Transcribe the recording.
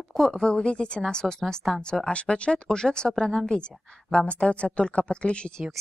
Вы увидите насосную станцию HVJet уже в собранном виде. Вам остается только подключить ее к